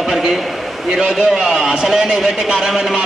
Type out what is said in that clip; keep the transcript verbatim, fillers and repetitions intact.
ఈరోజు అసలైన ఈవెంట్ కారణమైన మా.